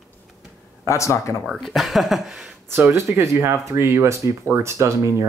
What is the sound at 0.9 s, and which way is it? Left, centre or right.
Speech, left.